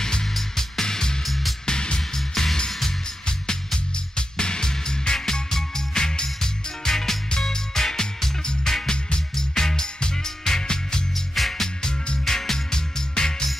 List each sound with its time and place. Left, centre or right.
0.0 s music: left
1.2 s music: centre
1.7 s music: left
2.0 s music: centre
3.3 s music: left
8.8 s music: left
9.3 s music: centre
11.3 s music: centre
12.3 s music: centre